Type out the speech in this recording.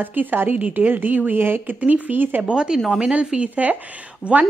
की सारी डिटेल दी हुई है, कितनी फीस है, बहुत ही नॉमिनल फीस है। 1।